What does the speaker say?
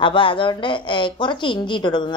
അപ്പോൾ അതുകൊണ്ട് കുറച്ച് ഇഞ്ചി ഇട്ട് കൊടുക്കും.